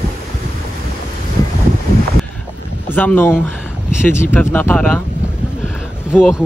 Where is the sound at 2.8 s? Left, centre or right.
Centre.